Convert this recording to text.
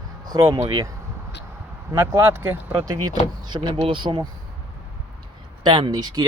Хромові накладки проти вітру, щоб не було шуму. Темний шкіряний.